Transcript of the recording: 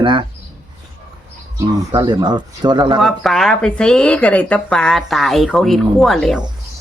นะ ตัดเหรียญเอาตัวหลัก เพราะว่าปลาไปไสก็ได้แต่ปลาตายเขาเฮ็ดครัวแล้ว